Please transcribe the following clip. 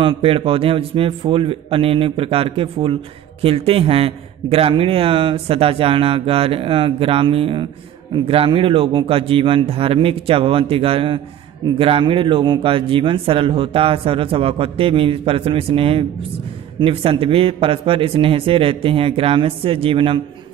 पेड़ पौधे हैं जिसमें फूल अनेक अनेक प्रकार के फूल खिलते हैं। ग्रामीण सदाचारण, ग्रामीण लोगों का जीवन धार्मिक च भवन्ति। ग्रामीण लोगों का जीवन सरल होता है। सरल स्वभाव का। ते परस्पर स्नेह निवसन्ति, वे परस्पर स्नेह से रहते हैं। ग्रामस्य जीवनम।